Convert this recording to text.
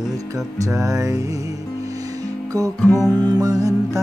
ดกับใจ ก็คงเหมือนต